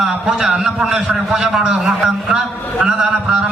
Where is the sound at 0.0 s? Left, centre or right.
Centre.